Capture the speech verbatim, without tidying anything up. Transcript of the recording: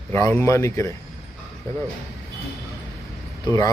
રાઉન્ડમાં નીકળે, બરાબર? તો રાઉન્ડ.